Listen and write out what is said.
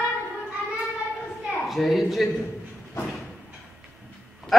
واقف أمام الأستاذ. جيد جدا.